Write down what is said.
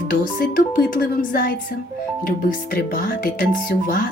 Досить допитливим зайцем, любив стрибати, танцювати.